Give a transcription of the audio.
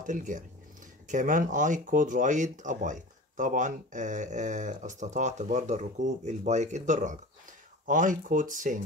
الجري. كمان I could ride a bike، طبعا استطعت برضه الركوب ال bike، الدراجة. I could sing.